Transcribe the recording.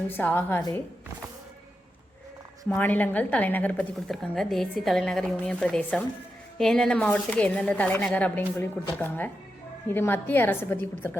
Use ஆகாது. மாநிலங்கள் தலைநகர் பற்றி கொடுத்துருக்காங்க. தேசிய தலைநகர், யூனியன் பிரதேசம், எந்தெந்த மாவட்டத்துக்கு எந்தெந்த தலைநகர் அப்படின்னு சொல்லி கொடுத்துருக்காங்க. இது மத்திய அரசு பற்றி கொடுத்துருக்காங்க.